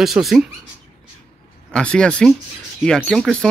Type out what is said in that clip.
Eso sí. Así, así. Y aquí, aunque está